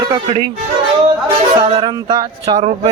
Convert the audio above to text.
काकडी साधारणतः 4 रुपये.